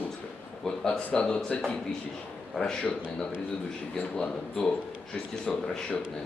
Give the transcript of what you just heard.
Вот от 120 тысяч расчетные на предыдущих генпланах до 600 расчетные.